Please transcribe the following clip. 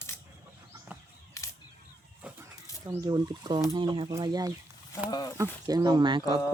ต้องโยนปิดกองให้นะคะ เพราะว่าย่าย เอ้าเสียงน้องหมาก็